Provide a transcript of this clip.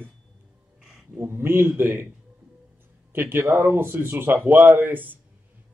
Humilde, que quedaron sin sus ajuares.